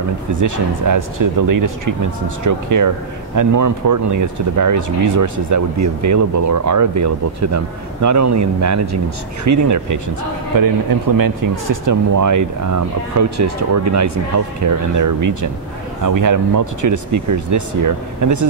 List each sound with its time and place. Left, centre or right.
0.3 s speech: right